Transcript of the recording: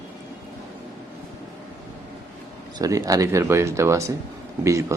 Sorry, আরিফের বয়স দেওয়া আছে 20 বছর।